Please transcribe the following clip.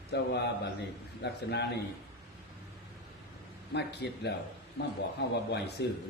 แต่ว่าบัดนี้ลักษณะนี้มาคิดแล้ว มาบอกเฮาว่าบ่ให้ซื้อ